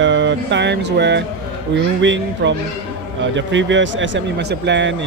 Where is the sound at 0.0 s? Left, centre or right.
Right.